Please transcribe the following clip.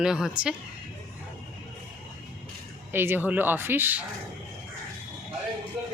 হচ্ছে। এই যে হলো অফিস।